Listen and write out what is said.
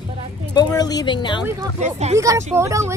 But we're leaving now. We got a photo with.